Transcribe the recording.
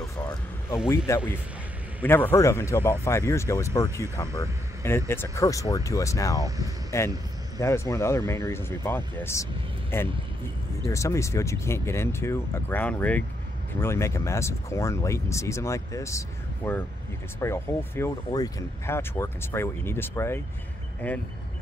Far. A weed that we never heard of until about 5 years ago is burr cucumber, and it's a curse word to us now. And that is one of the other main reasons we bought this. And there's some of these fields you can't get into. A ground rig can really make a mess of corn late in season like this, where you can spray a whole field or you can patchwork and spray what you need to spray. And